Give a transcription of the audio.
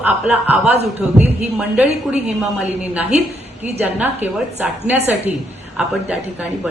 आपला आवाज उठवतील. ही मंडळी कुणी हेमा मालिनी नाहीत की ज्यांना केवळ चाटण्यासाठी आपण त्या ठिकाणी.